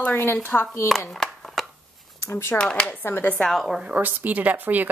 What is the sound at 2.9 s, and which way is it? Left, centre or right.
Speech, left.